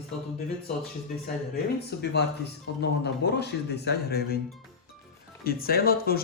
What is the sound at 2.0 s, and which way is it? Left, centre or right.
Speech, left.